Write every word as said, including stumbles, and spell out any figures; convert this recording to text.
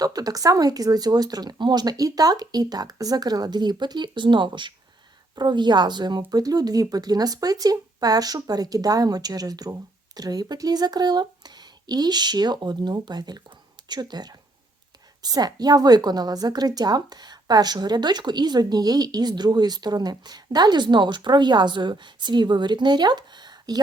Тобто так само, як і з лицевої сторони. Можна і так, і так. Закрила дві петлі, знову ж пров'язуємо петлю, дві петлі на спиці, першу перекидаємо через другу. Три петлі закрила і ще одну петельку. Чотири. Все, я виконала закриття першого рядочку і з однієї, і з другої сторони. Далі знову ж пров'язую свій виворітний ряд.